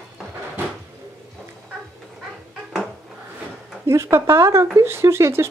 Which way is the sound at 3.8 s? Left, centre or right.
Right.